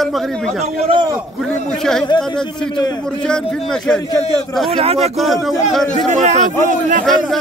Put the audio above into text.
المغربية. كل مشاهد قناة زيتون مرجان في المكان، داخل الوطن وخارج الوطن.